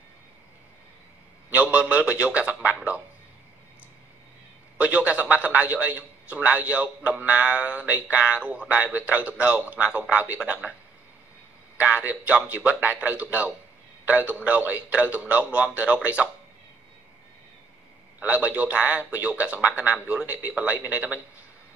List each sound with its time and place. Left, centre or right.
1.5 s a man's voice: centre
4.7 s a man's voice: right
11.8 s a man's voice: right
18.2 s a man's voice: right